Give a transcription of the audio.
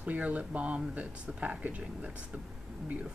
Clear lip balm that's the packaging that's the beautiful.